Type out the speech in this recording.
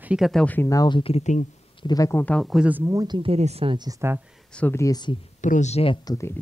Fica até o final, viu que ele vai contar coisas muito interessantes, tá? Sobre esse projeto dele.